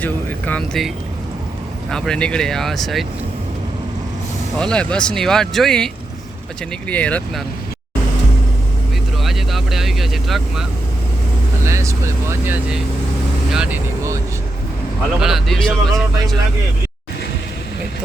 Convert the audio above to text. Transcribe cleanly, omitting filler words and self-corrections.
જો એક કામથી આપણે નીકળીએ આ સાઈડ. ભલે બસની વાટ જોઈ, પછી નીકળી જાય રત્નાલ. મિત્રો, આજે તો આપણે આવી ગયા છે ટ્રકમાં, લેન્સ પર પહોંચ્યા છે. ગાડીની મોજ. ઘણા દિવસો પછી ટાઈમ લાગે. મિત્રો.